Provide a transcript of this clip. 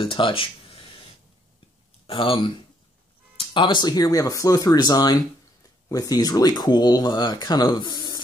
The touch. Obviously here we have a Flowthrough design with these really cool kind of